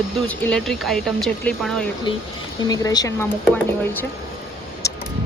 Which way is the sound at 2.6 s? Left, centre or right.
Centre.